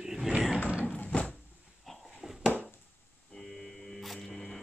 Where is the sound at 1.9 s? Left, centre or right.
Centre.